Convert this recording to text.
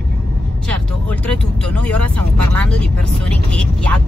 Certo, oltretutto noi ora stiamo parlando di persone che viaggiano.